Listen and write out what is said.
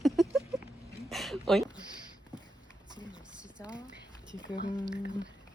어이? 지금 몇 시죠? 지금.